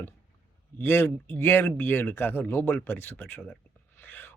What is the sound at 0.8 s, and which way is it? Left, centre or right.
Speech, left.